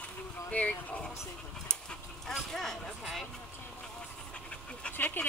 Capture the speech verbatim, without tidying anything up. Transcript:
Very cool. Oh, good. Okay. Check it.